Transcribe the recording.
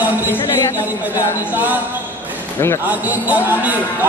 Dan Rizky dari PB Anisa, Adit dan Amir.